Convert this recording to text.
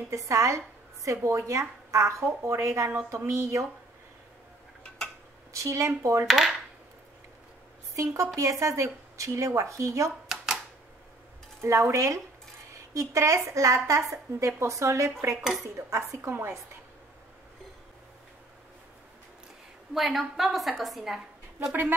Sal, cebolla, ajo, orégano, tomillo, chile en polvo, 5 piezas de chile guajillo, laurel y 3 latas de pozole precocido, así como este. Bueno, vamos a cocinar. Lo primero